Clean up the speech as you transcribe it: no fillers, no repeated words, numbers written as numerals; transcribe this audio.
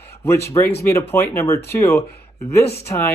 Which brings me to point number two. This time